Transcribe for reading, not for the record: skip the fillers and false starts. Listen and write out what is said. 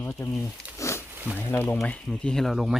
ว่าจะมี หมายให้เราลงไหม มีที่ให้เราลงไหม